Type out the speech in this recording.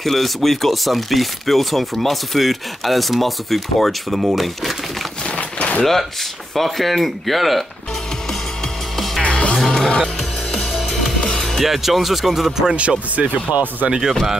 Killers, we've got some beef biltong from Muscle Food and then some Muscle Food porridge for the morning. Let's fucking get it. Yeah, John's just gone to the print shop to see if your parcel's any good, man.